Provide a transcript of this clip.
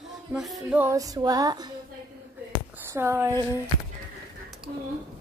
My floor's wet. So.